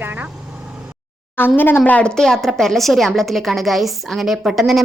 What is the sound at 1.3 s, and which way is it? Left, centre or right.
Speech, left.